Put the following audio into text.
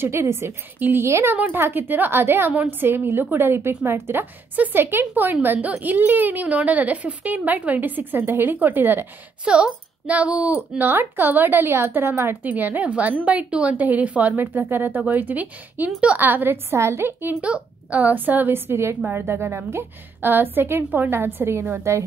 Received. ಇಲ್ಲಿ ಏನು amount ಹಾಕಿರ್ತೀರೋ ಅದೇ ಅಮೌಂಟ್ ಸೇಮ್ ಇಲ್ಲೂ ಕೂಡ ರಿಪೀಟ್ ಮಾಡ್ತೀರಾ. So second point ಬಂದು ಇಲ್ಲಿ ನೀವು ನೋಡೋದಾದ್ರೆ 15/26 ಅಂತ ಹೇಳಿ ಕೊಟ್ಟಿದ್ದಾರೆ. ಸೊ ನಾವು ನಾಟ್ ಕವರ್ಡಲ್ಲಿ ಯಾವ ಥರ ಮಾಡ್ತೀವಿ ಅಂದರೆ 1/2 ಅಂತ ಹೇಳಿ ಫಾರ್ಮೆಟ್ ಪ್ರಕಾರ ತಗೊಳ್ತೀವಿ, into average salary into service period ಮಾಡಿದಾಗ ನಮಗೆ second point answer ಏನು ಅಂತ.